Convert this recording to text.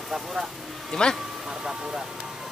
Martapura. Di mana? Martapura.